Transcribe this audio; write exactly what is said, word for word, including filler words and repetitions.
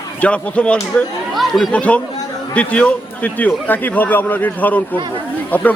যারা প্রথম আসবে উনি প্রথম, দ্বিতীয়, তৃতীয়, একইভাবে আমরা নির্ধারণ করব। আপনার।